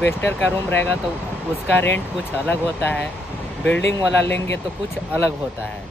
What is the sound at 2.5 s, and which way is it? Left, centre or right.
Speech, centre.